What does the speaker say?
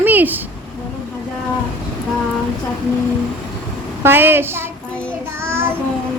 নিরামিষ। বলো ভাজা, ডাল, চাটনি, পায়েস। পায়েস, মটন।